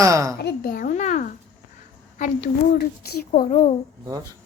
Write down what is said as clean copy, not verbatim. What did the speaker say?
আরে দাও না, আরে দূর কি করো। ধর।